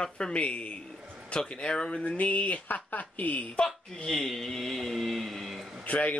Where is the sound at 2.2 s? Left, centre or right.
Left.